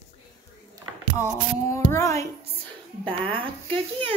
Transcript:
All right, back again.